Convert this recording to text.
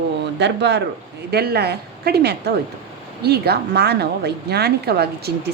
ದರ್ಬಾರು ಇದೆಲ್ಲ ಕಡಿಮೆ ಆಗ್ತಾ ಹೋಯಿತು. ಈಗ ಮಾನವ ವೈಜ್ಞಾನಿಕವಾಗಿ.